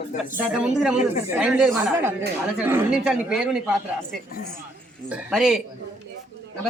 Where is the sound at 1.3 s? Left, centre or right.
Centre.